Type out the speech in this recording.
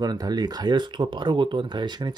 달리 가열 속도가 빠르고 또한 가열 시간이.